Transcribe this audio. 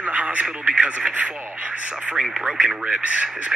In the hospital because of a fall, suffering broken ribs. This